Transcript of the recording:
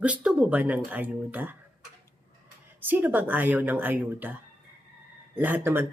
Gusto mo ba ng ayuda? Sino bang ayaw ng ayuda? Lahat naman.